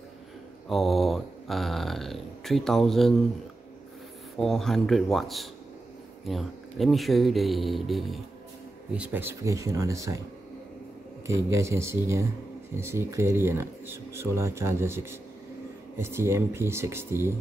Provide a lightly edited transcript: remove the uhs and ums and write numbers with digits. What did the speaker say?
Or 3400 watts. Yeah, let me show you the specification on the side. Okay, you guys can see here, you can see clearly or not? Solar charger 6 STMP60.